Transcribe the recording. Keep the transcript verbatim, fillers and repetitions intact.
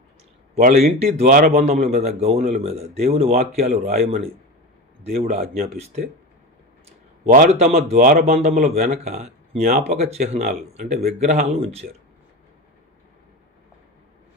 వాళ్ళ ఇంటి ద్వారబంధముల మీద, గౌనుల మీద దేవుని వాక్యాలు రాయమని దేవుడు ఆజ్ఞాపిస్తే, వారు తమ ద్వారబంధముల వెనక జ్ఞాపక చిహ్నాలను, అంటే విగ్రహాలను ఉంచారు.